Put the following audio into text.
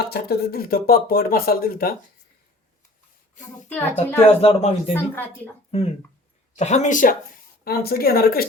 मागच्या हप्त्यात दिलतं पापड मसाला दिलता. आता तिळाचे तिळाचे लाडू मागितले त्यांनी. संक्रांतीला. तर हमेशा आमचं घेणार.